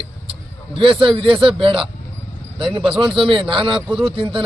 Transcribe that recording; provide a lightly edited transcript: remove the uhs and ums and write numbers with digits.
ದ್ವೇಷ ವಿದೇಶ ಬೇಡ. ಬಸವಣ್ಣ ಸ್ವಾಮಿ ನಾನು ಹಾಕಿದ್ರು ತಿಂತಾನೆ.